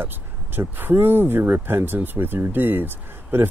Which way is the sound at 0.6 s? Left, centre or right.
Right.